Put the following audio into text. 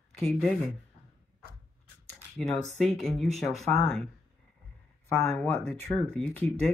Keep digging. You know, seek and you shall find. Find what? The truth. You keep digging.